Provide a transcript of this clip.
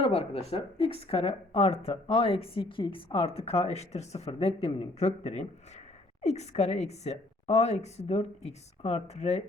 Merhaba arkadaşlar. X kare artı a eksi 2x artı k eşittir 0 denkleminin kökleri x kare eksi a eksi 4x artı r.